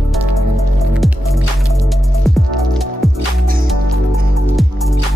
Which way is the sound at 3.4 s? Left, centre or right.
Right.